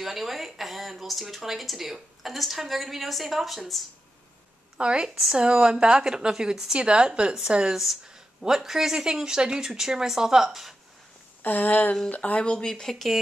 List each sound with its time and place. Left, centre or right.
0.0 s speech: centre
4.7 s a woman's voice: centre
11.4 s speech: left
12.6 s speech: centre